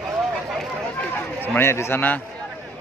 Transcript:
Sebenarnya di sana.